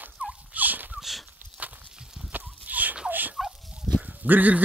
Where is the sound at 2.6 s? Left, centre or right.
Right.